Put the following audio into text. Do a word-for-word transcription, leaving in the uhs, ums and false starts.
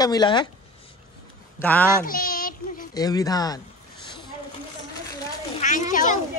क्या मिला है? धान, ये भी धान। धान।